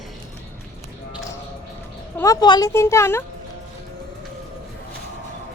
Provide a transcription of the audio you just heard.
আমার পলিথিনটা আনো।